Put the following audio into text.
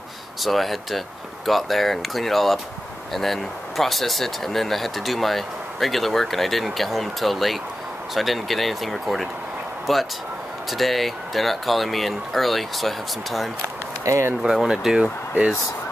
So I had to go out there and clean it all up and then process it, and then I had to do my regular work, and I didn't get home till late, so I didn't get anything recorded. But today they're not calling me in early, so I have some time. And what I want to do is